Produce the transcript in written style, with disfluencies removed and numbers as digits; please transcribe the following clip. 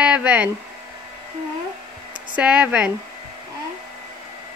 7. 7.